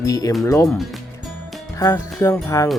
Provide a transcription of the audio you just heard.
VM ล่ม ถ้าเครื่องพัง